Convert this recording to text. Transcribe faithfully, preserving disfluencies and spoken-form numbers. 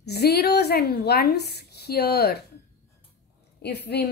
Zeros and ones here. If we